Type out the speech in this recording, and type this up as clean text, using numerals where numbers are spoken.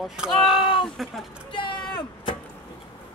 Oh, damn!